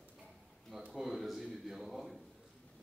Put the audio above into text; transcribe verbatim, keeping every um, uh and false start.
Na kojoj razini djelovali.